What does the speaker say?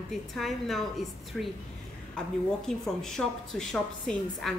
The time now is 3. I've been walking from shop to shop since, and